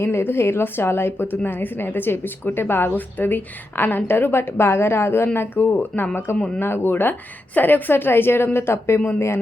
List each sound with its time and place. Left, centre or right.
0.0 s a woman's voice: left